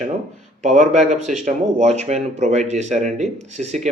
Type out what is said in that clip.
Power backup system, watchman provide చేశారండి. CC.